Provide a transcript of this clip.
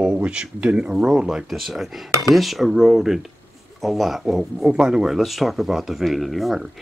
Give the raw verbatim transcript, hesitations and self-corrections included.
Which didn't erode like this. I, this eroded a lot. Well, oh, by the way, let's talk about the vein and the artery.